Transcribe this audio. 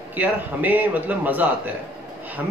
कि यार हमें मतलब मज़ा आता है, हमें।